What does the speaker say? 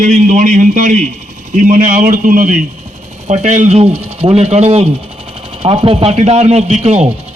દોણી હંતાડવી એ મને આવડતું નથી. પટેલ છું, બોલે કડવો છું. આપણો પાટીદારનો દીકરો.